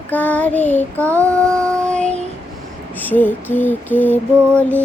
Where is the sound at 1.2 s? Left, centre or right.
Centre.